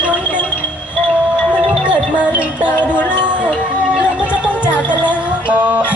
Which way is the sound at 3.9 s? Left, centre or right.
Right.